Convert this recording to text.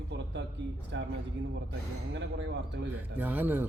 പുറത്താക്കി, സ്റ്റാർ മാജിക്കിൽ നിന്ന് പുറത്താക്കി, അങ്ങനെ കുറേ വാർത്തകൾ കേട്ടാ. ഞാൻ.